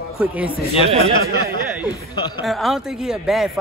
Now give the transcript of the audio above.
Quick answer. Yeah. I don't think he a bad fighter.